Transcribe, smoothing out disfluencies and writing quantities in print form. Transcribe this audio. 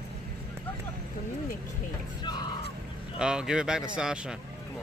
Communicate. Oh, give it back to Sasha.